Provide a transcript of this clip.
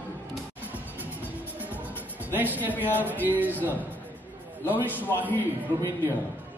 Next game we have is Lavish Wahi from India.